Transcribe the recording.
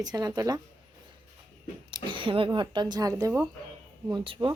বিছানা তোলা, এবার ঘরটা ঝাড় দেবো, মুছবো।